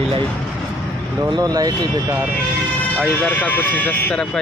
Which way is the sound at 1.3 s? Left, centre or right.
Right.